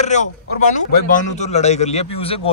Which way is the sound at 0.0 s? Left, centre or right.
Centre.